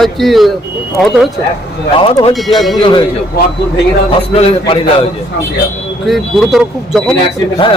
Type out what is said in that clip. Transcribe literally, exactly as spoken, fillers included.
কি আহত হয়েছে? আহত হয়েছে, দু এক দুজন হয়েছে, হসপিটালে পাঠিয়ে দেওয়া হয়েছে। কি গুরুতর খুব জখম হয়েছে? হ্যাঁ।